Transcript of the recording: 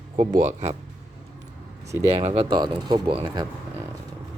ขั้วบวกครับ สีแดงแล้วก็ต่อตรงขั้วบวกนะครับ